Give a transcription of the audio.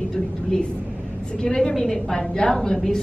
Itu ditulis. Sekiranya minit panjang melebihi.